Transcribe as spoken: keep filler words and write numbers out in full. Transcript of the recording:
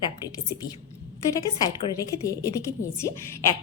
রাবড়ি recipe. তো এটাকে side করে রেখে দিয়ে এদিকে নিয়েছি এক।